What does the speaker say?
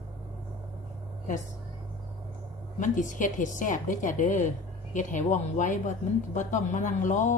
ก็มันสิเฮ็ดให้แซ่บเด้อจ้ะเด้อ เฮ็ดให้ว่องไว มันบ่ต้องมานั่งรอ